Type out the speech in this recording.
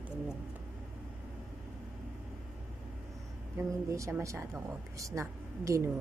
Ganyan po. Yung hindi siya masyadong obvious na.